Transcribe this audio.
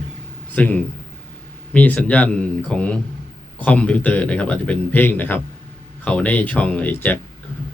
ซึ่ง มีสัญญาณของ คอมพิวเตอร์นะครับ อาจจะเป็นเพลงนะครับ เข้าในช่องไอ้แจ็ค